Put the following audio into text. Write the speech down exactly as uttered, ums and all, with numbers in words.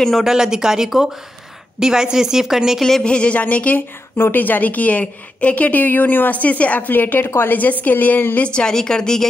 Nodal अधिकारी को device receive करने के लिए भेजे जाने की नोटिस जारी की है। ए के टी यूनिवर्सिटी से एफिलिएटेड कॉलेजेस के लिए लिस्ट जारी कर दी गई।